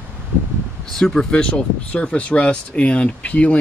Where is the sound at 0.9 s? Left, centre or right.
Centre.